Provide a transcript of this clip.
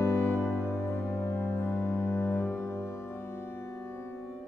(no speech)